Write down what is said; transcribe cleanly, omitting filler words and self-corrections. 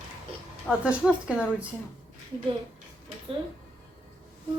А це що у нас таке на руці? Де? Оце?